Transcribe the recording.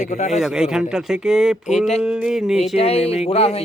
এই দেখো, এইখানটা থেকে ফুললি নিচে নেমে গিয়ে।